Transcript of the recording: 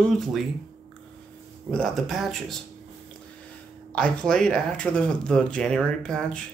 Smoothly without the patches. I played after the January patch.